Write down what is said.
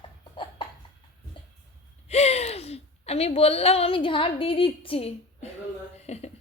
আমি বললাম আমি ঝাড় দিয়ে দিচ্ছি।